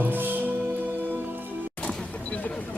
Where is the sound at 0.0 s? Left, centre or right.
Right.